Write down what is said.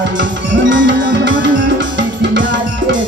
दीदिया।